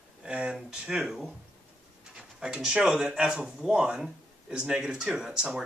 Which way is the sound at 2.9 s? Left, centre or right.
Centre.